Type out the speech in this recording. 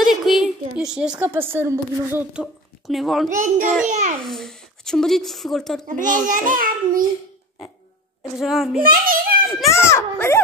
Guardate qui, io ci riesco a passare un pochino sotto alcune volte. Prendo le armi. Faccio un po' di difficoltà alcune volte. Prendo le armi. Prendo le armi. No! Ma